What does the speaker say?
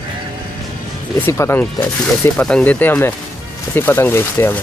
ऐसी पतंग, ऐसी पतंग देते हैं हमें, ऐसी पतंग बेचते हैं हमें।